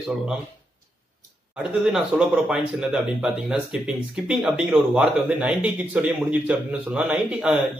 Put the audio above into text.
சொல்லலாம். அடுத்தது நான் சொல்ல போற பாயிண்ட்ஸ் என்னது அப்படின்னு பாத்தீங்கன்னா ஸ்கிப்பிங். ஸ்கிப்பிங் அப்படிங்கிற ஒரு வார்த்தை வந்து 90 கிட்ஸோடய முடிஞ்சிருச்சு அப்படின்னு சொல்லலாம். 90